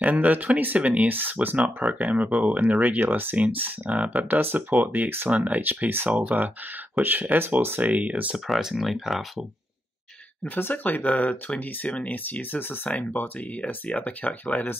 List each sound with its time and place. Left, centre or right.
0.0 s speech: right
7.8 s speech: centre
8.5 s speech: centre
10.4 s speech: left